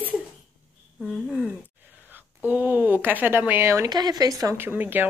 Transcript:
O café da manhã é a única refeição que o Miguel